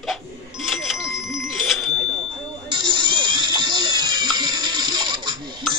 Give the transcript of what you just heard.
1月21日，来到 IOI 来到 IOI。